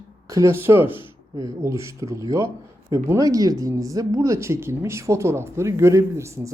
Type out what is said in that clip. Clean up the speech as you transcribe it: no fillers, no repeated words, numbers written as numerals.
klasör oluşturuluyor ve buna girdiğinizde burada çekilmiş fotoğrafları görebilirsiniz.